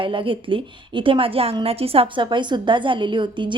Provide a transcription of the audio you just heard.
घेतली. इथे माझी अंगणाची साफसफाईसुद्धा झालेली होती.